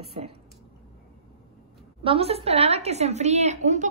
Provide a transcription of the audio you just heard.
Vamos a esperar a que se enfríe un poco.